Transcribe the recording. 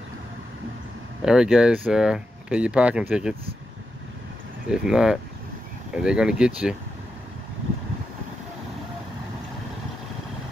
All right, guys, pay your parking tickets. If not, they're gonna get you.